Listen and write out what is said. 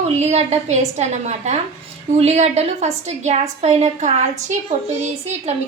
ఉల్లిగడ్డ పేస్ట్ అన్నమాట. ఉల్లిగడ్డలు ఫస్ట్ గ్యాస్ పైన కాల్చి పొట్టు తీసి ఇట్లా.